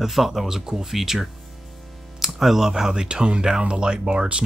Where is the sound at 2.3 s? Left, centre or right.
Centre.